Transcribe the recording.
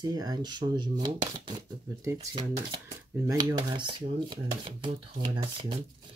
À un changement, peut-être une amélioration votre relation.